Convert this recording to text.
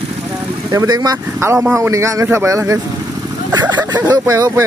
Yang penting mah Allah Maha uninga geus lah bae lah guys. Heup heup.